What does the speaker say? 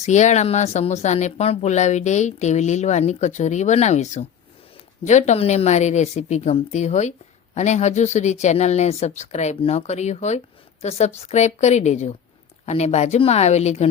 શિયાળામાં સમોસાને પણ ભૂલાવી દે તેવી લીલવાની કચોરી બનાવીશું. જો તમને મારી રેસીપી ગમતી હોય અને હજુ સુધી ચેનલને સબસ્ક્રાઈબ ન કરી હોય તો સબસ્ક્રાઈબ કરી દેજો અને બાજુમાં આવેલી.